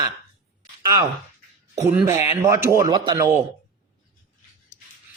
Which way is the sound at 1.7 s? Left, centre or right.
Centre.